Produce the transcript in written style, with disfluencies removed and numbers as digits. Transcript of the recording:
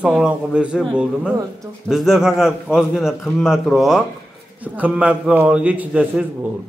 Sog'lom qilib bersak bo'ldimi? Bo'ldi, doktor. Bizda faqat ozgina qimmatroq, shu qimmatrog'iga chidasangiz bo'ldi.